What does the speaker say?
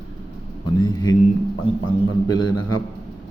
วันนี้เฮงปังๆกันไปเลยนะครับ